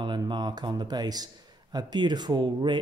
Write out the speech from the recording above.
Mark on the base. A beautiful, rich.